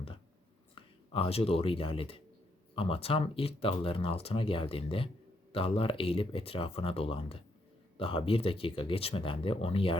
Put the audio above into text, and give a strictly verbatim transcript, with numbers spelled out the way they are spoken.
Ağaca doğru ilerledi. Ama tam ilk dalların altına geldiğinde dallar eğilip etrafına dolandı. Daha bir dakika geçmeden de onu yer.